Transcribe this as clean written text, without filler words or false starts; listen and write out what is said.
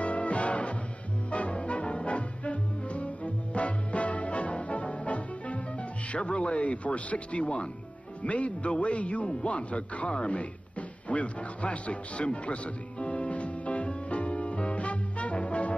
Chevrolet for 61, made the way you want a car made, with classic simplicity.